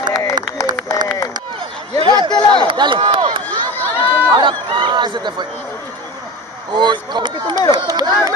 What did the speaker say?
¡Llévatela! Dale. Ahora, se te fue. Uy, ¿cómo que te mero?